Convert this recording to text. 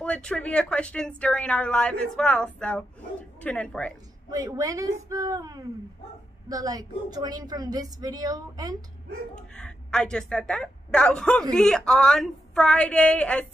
Of trivia questions during our live as well, so tune in for it. Wait, when is the like joining from this video end? I just said that. That will be on Friday as